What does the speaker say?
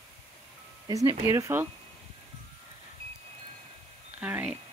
Isn't it beautiful? All right.